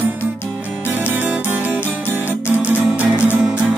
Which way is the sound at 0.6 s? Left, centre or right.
Centre.